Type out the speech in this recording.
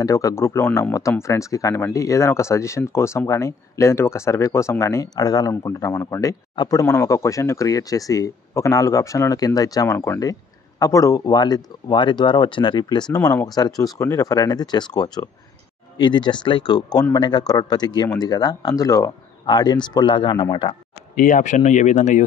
ఒక గ్రూప్లో ఉన్న మొత్తం ఫ్రెండ్స్కి కానివ్వండి, ఏదైనా ఒక సజెషన్ కోసం కానీ లేదంటే ఒక సర్వే కోసం కానీ అడగాలనుకుంటున్నాం అనుకోండి. అప్పుడు మనం ఒక క్వశ్చన్ని క్రియేట్ చేసి ఒక 4 ఆప్షన్లను కింద ఇచ్చామనుకోండి, అప్పుడు వారి ద్వారా వచ్చిన రీప్లేస్ను మనం ఒకసారి చూసుకొని రెఫర్ అనేది చేసుకోవచ్చు. ఇది just like Kaun Banega Crorepati game ఉంది కదా, అందులో ఆడియన్స్ పోల్ లాగా అన్నమాట. ఈ ఆప్షన్ను ఏ విధంగా యూస్